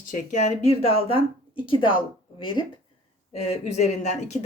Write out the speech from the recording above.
Çiçek. Yani bir daldan iki dal verip üzerinden iki